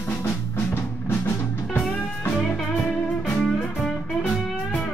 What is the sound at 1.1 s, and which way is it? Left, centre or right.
Music, left.